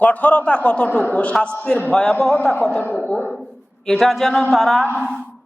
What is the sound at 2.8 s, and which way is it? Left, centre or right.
Speech, left.